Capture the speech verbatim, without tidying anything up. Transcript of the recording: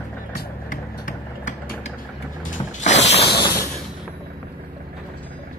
(no speech)